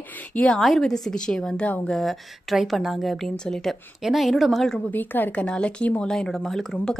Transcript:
ஏன் ஆயுர்வேத சிகிச்சையை வந்து அவங்க ட்ரை பண்ணாங்க அப்படின்னு சொல்லிட்டு. ஏன்னா என்னோட மகள் ரொம்ப வீக்காக இருக்கனால கீமோலாம் என்னோட மகளுக்கு ரொம்ப